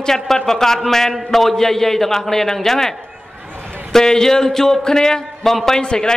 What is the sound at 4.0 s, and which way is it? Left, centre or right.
A man's voice, left.